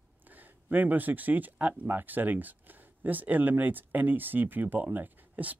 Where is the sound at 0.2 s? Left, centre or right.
Right.